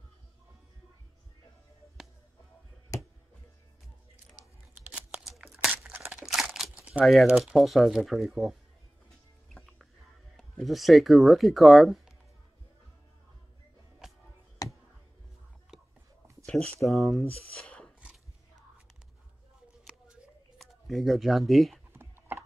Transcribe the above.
Oh, yeah, those Pulsars are pretty cool. There's a Sekou rookie card. Pistons. There you go, John D.